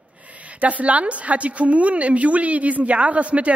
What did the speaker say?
Das Land hat die Kommunen im Juli diesen Jahres mit der